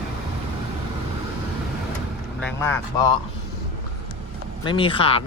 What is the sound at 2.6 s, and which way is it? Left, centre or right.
Speech, centre.